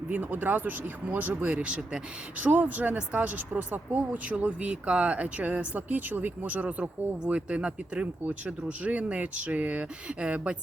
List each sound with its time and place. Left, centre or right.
0.1 s speech: right
2.4 s speech: right